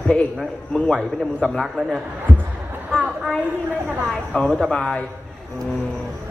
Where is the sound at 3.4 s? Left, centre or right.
Right.